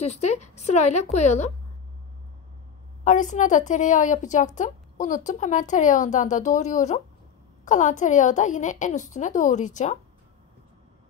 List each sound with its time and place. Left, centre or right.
0.0 s a woman's voice: left
3.0 s a woman's voice: left